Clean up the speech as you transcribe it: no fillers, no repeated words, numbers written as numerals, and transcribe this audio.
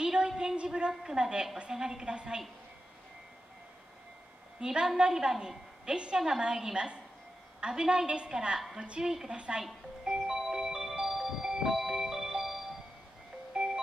黄色い点字ブロックまでお下がりください。2番乗り場に列車が参ります。危ないですからご注意ください。